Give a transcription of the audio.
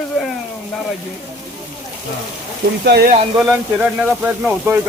नाराजी आहे. तुमचं हे आंदोलन चिरडण्याचा प्रयत्न होतोय का?